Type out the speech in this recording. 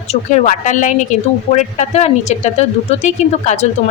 চোখের ওয়াটার লাইনে কিন্তু উপরেরটাতেও আর নিচেরটাতেও দুটোতেই কিন্তু কাজল তোমার।